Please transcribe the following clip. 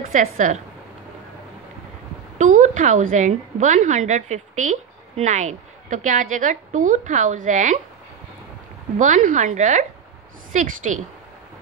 Successor 2159, तो क्या आ जाएगा 2160।